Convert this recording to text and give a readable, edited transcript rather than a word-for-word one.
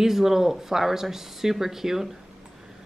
These little flowers are super cute.